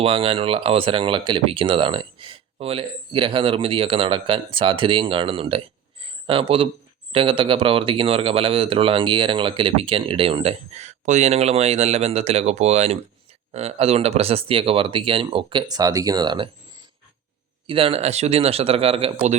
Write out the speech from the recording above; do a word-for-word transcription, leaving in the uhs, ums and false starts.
വാങ്ങാനുള്ള അവസരങ്ങളൊക്കെ ലഭിക്കുന്നതാണ്. അതുപോലെ ഗ്രഹനിർമ്മിതിയൊക്കെ നടക്കാൻ സാധ്യതയും കാണുന്നുണ്ട്. പൊതു രംഗത്തൊക്കെ പ്രവർത്തിക്കുന്നവർക്ക് പല വിധത്തിലുള്ള അംഗീകാരങ്ങളൊക്കെ ലഭിക്കാൻ ഇടയുണ്ട്. പൊതുജനങ്ങളുമായി നല്ല ബന്ധത്തിലൊക്കെ പോകാനും അതുകൊണ്ട് പ്രശസ്തിയൊക്കെ വർദ്ധിക്കാനും ഒക്കെ സാധിക്കുന്നതാണ്. ഇതാണ് അശ്വതി നക്ഷത്രക്കാർക്ക് പൊതു.